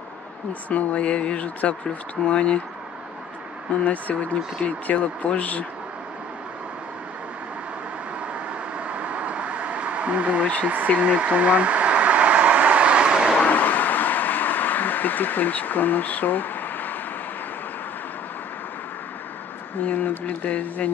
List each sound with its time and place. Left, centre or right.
0.7 s speech: left
3.8 s speech: left
8.7 s vehicle: right
11.0 s a sound: right
13.4 s a sound: left
19.8 s speech: left